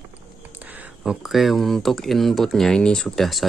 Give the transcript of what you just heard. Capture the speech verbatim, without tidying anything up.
Oke, untuk inputnya ini sudah saya